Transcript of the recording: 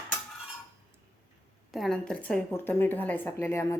त्यानंतर चवीपुरतं मीठ घालायचं आपल्याला यामध्ये.